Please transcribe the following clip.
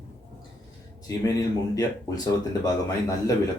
ചീമേനിയിൽ മുണ്ട്യ ഉത്സവത്തിന്റെ ഭാഗമായി നല്ല വില.